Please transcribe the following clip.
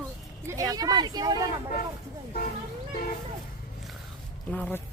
ഞങ്ങൾക്ക് മനസ്സിലായില്ല, നമ്മൾ പറിച്ച് കഴിക്കുന്നു.